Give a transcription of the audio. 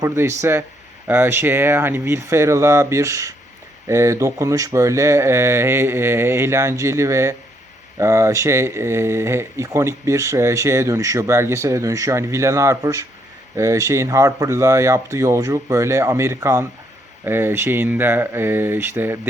Harper'da ise şeye hani Will Ferrell'a bir dokunuş böyle eğlenceli ve şey ikonik bir şeye dönüşüyor, belgesele dönüşüyor. Hani Will and Harper şeyin Harper'la yaptığı yolculuk böyle Amerikan şeyinde işte.